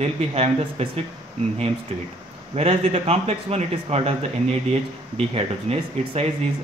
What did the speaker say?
They'll be having the specific names to it. Whereas the complex one, it is called as the NADH dehydrogenase. Its size is